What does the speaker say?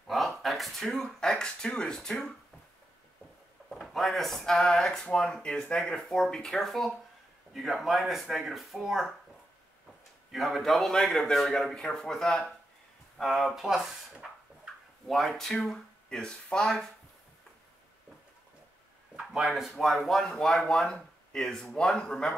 Well, x2 is 2 minus x1 is negative 4. Be careful. You got minus negative 4. You have a double negative there. We got to be careful with that. Plus y2 is 5 minus y1. Y1 is 1. Remember,